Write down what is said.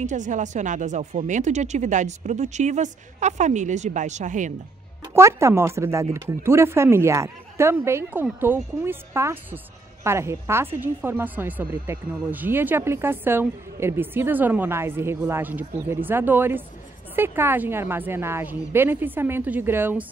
As relacionadas ao fomento de atividades produtivas a famílias de baixa renda. A quarta Mostra da Agricultura Familiar também contou com espaços para repasse de informações sobre tecnologia de aplicação, herbicidas hormonais e regulagem de pulverizadores, secagem, armazenagem e beneficiamento de grãos.